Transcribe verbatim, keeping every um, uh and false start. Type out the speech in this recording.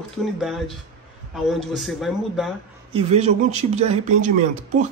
Oportunidade aonde você vai mudar e vejo algum tipo de arrependimento. Por